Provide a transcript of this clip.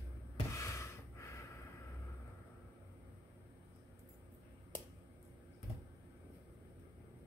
(no speech)